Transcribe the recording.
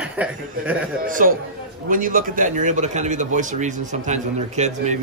So when you look at that and you're able to kind of be the voice of reason sometimes when they're kids, maybe.